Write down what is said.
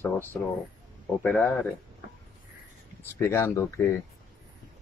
Vostro operare, spiegando che